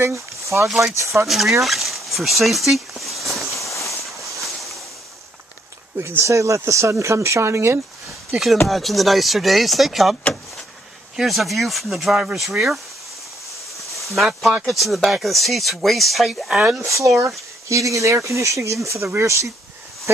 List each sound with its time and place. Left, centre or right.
0.0 s speech: right
1.2 s speech: centre
1.6 s a sound: centre
4.4 s boat: centre
5.9 s speech: right
8.6 s speech: centre
11.1 s speech: centre
13.8 s a sound: centre
14.7 s speech: centre
16.5 s speech: centre
16.8 s speech: right
18.9 s speech: right